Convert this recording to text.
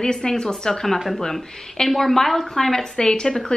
These things will still come up and bloom. In more mild climates, they typically